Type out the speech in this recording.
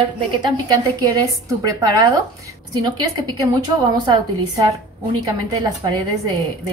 De qué tan picante quieres tu preparado. Si no quieres que pique mucho, vamos a utilizar únicamente las paredes de